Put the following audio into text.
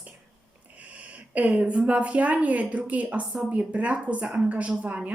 Wmawianie drugiej osobie braku zaangażowania.